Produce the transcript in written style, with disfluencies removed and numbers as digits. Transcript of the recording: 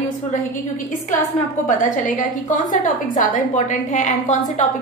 Useful रहेगी, क्योंकि इस क्लास में आपको पता चलेगा कि कौन सा टॉपिक ज्यादा इंपॉर्टेंट है एंड कौन से टॉपिक।